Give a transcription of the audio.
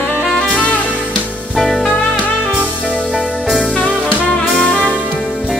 (no speech)